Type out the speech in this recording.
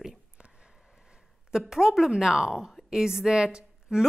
The problem now is that